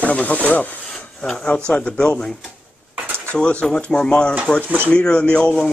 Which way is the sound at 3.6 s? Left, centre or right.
Centre.